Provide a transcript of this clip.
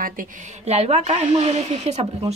La albahaca es muy beneficiosa porque